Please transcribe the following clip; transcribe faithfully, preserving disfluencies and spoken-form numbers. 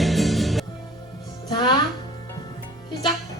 자, 시작.